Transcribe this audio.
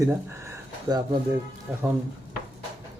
না। তো আপনাদের এখন।